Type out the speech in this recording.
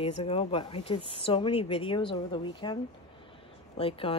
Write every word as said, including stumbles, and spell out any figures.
Days ago, but I did so many videos over the weekend, like on.